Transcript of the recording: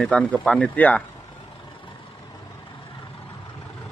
Pamitan ke panitia.